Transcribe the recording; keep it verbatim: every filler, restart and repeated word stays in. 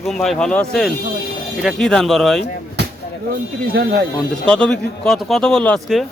ভাই ভালো আছেন? এটা কি ধান বড় ভাই? উনত্রিশ ভাই। উনত্রিশ। কত বিক্রি, কত কত বললো আজকে?